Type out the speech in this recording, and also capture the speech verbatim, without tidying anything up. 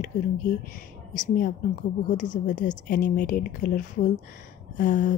करूँगी। इसमें आप लोगों को बहुत ही ज़बरदस्त एनिमेटेड कलरफुल।